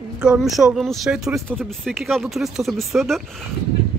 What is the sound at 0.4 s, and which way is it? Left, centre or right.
Speech, centre.